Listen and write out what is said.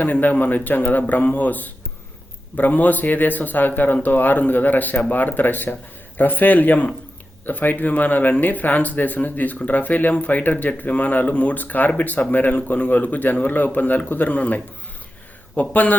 ఇందాక మనం ఇచ్చాం కదా బ్రహ్మోస్. బ్రహ్మోస్ ఏ దేశం సహకారంతో? ఆరు ఉంది కదా, Russia, Bharat Russia. Rafale M fight విమానాలన్నీ France దేశం నుంచి తీసుకుంటారు. రఫేల్ ఎం ఫైటర్ జెట్ విమానాలు, 3 స్కార్పిట్ సబ్మెరైన్ల కొనుగోలుకు జనవరిలో ఒప్పందాలు కుదరనున్నాయి. ఒప్పందం.